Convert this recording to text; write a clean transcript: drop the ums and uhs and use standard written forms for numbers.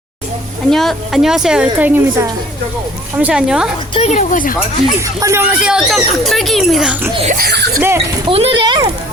안녕하세요, 일타입니다. 잠시만요. 박털기라고 하자. 안녕하세요, 저 박털기입니다. 네, 오늘은.